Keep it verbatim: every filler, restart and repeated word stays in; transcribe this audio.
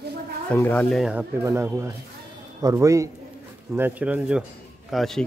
संग्रहालय यहाँ पे बना हुआ है। और वही नेचुरल जो काशी।